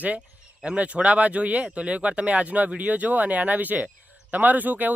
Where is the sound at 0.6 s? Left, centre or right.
Right.